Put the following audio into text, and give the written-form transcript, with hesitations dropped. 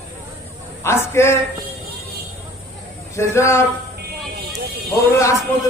আজকে সে জনাব মৌলভী আসমতুর।